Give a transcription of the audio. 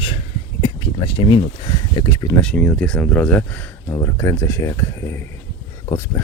15 minut. Jakieś 15 minut jestem w drodze. Dobra, kręcę się jak kot z.